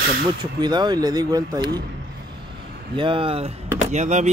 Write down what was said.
Con mucho cuidado y le di vuelta ahí. Ya da bien.